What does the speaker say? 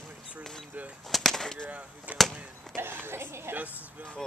Waiting for them to figure out who's gonna win. Yeah. Dustin's been on.